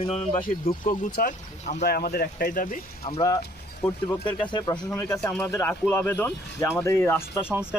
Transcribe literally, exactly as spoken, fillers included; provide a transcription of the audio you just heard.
ইউনিয়নবাসীর দুঃখ গুছাক। আমরা আমাদের একটাই দাবি, আমরা কর্তৃপক্ষের কাছে, প্রশাসনের কাছে আমাদের আকুল আবেদন যে আমাদের এই রাস্তা সংস্কার।